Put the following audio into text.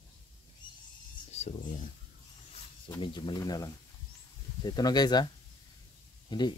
So ayan. So medyo malinaw lang. So ito na guys ha. Hindi.